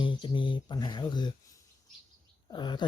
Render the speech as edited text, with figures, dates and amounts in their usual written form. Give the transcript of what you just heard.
จะมีปัญหาก็คือ ถ้า